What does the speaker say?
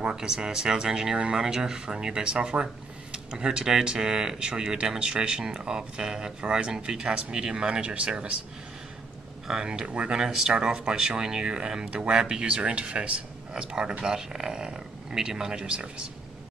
Work as a sales engineering manager for NewBay Software. I'm here today to show you a demonstration of the Verizon VCast Media Manager service. And we're going to start off by showing you the web user interface as part of that Media Manager service.